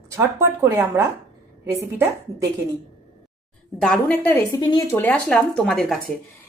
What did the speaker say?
ঝটপট করে আমরা রেসিপিটা দেখে নিই। দারুণ একটা রেসিপি নিয়ে চলে আসলাম তোমাদের কাছে।